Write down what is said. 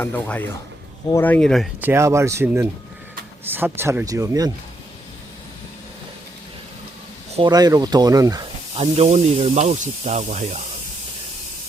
한다고 하여 호랑이를 제압할 수 있는 사찰을 지으면 호랑이로부터 오는 안 좋은 일을 막을 수 있다고 하여.